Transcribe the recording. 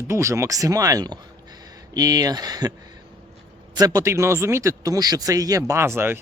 Дуже максимально. І це потрібно розуміти, тому що це і є база.